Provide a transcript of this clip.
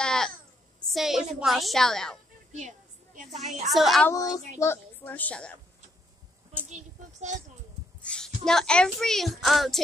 That say if you want a shout out. Yeah. So I will look for a shout out. Now every